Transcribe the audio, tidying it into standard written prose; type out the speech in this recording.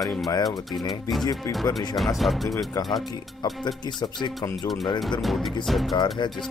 मायावती ने बीजेपी पर निशाना साधते हुए कहा कि अब तक की सबसे कमजोर नरेंद्र मोदी की सरकार है।